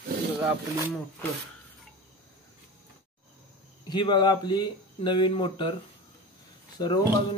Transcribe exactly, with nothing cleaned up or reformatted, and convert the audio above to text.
बघा आपली मोटर, ही बघा आपली नवीन मोटर. सर्व अजून.